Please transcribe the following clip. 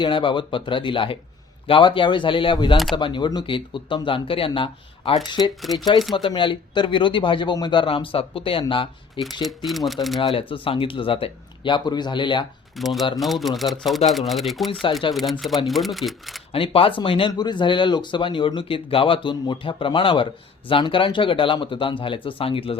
देण्याबाबत पत्र दिलं आहे. गावात यावेळी झालेल्या विधानसभा निवडणुकीत उत्तम जानकर यांना 843 मतं मिळाली, तर विरोधी भाजप उमेदवार राम सातपुते यांना 103 मतं मिळाल्याचं सांगितलं जात आहे. यापूर्वी झालेल्या 2009, 2014, 2019 सालच्या विधानसभा निवडणुकीत आणि 5 महिन्यांपूर्वी झालेल्या लोकसभा निवडणुकीत गावातून मोठ्या प्रमाणावर जानकरांच्या गटाला मतदान झाल्याचं सांगितलं.